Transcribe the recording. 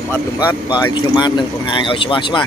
លម្អិតបាទខ្ញុំបាទនឹងបង្ហាញឲ្យច្បាស់ច្បាស់។